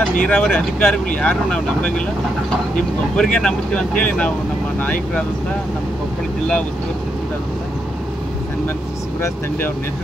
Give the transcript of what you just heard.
ನೀರಾವರಿ ಅಧಿಕಾರಿಗಳು ಯಾರು ನಾವು ನಂಬಂಗಿಲ್ಲ, ನಿಮ್ಗೊಬ್ಬರಿಗೆ ನಂಬುತ್ತೀವಿ ಅಂತೇಳಿ ನಾವು ನಮ್ಮ ನಾಯಕರಾದಂಥ ನಮ್ಮ ಕೊಪ್ಪಳ ಜಿಲ್ಲಾ ಉಸ್ತುವಾರಿ ಸಚಿವರಾದಂಥ ಸನ್ಮಾನ್ಯ ಶಿವರಾಜ್ ತಂಡೆ ಅವ್ರ ನೇತೃತ್ವ.